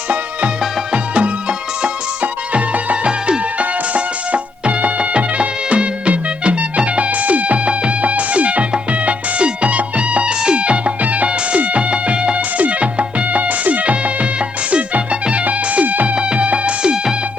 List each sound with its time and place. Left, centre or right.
1.1 s music: right
2.2 s music: right
3.6 s music: right
7.1 s music: right
8.0 s music: right
11.0 s music: right
12.5 s music: right
13.9 s music: right
15.4 s music: right
16.1 s music: right